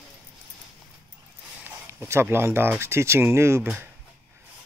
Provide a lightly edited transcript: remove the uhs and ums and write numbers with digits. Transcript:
What's up, lawn dogs? Teaching noob.